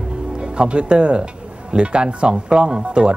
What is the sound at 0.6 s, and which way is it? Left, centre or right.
Speech, right.